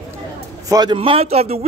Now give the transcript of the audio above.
For the mouth of the